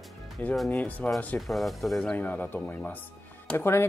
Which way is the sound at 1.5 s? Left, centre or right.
Centre.